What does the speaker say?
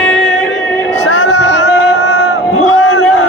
সালাম।